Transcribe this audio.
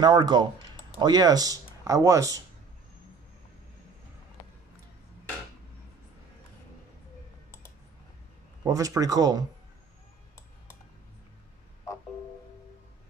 Hour ago. Oh yes, I was. Wolf is pretty cool.